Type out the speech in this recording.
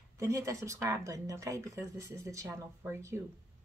Then hit that subscribe button, okay? Because this is the channel for you.